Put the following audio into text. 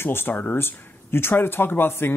Starters, you try to talk about things.